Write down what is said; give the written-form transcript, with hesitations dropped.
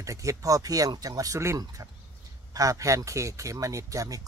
ศรษฐกิจพอเพียงจังหวัดสุรินทร์ครับ พาแพนเค้ก เขมนิจ จามิก